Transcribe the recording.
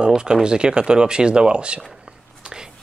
На русском языке, который вообще издавался.